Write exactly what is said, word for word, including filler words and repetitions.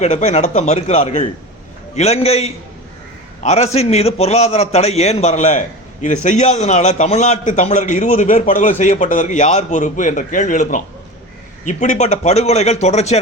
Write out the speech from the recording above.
வாக்கெடுப்பை நடத்த மறுக்கிறார்கள்? இலங்கை அரசின் மீது பொருளாதார தடை ஏன் வரல? இதை செய்யாததுனால தமிழ்நாட்டு தமிழர்கள் இருபது பேர் படுகொலை செய்யப்பட்டதற்கு யார் பொறுப்பு என்ற கேள்வி எழுப்புறோம். இப்படிப்பட்ட படுகொலைகள் தொடர்ச்சியாக.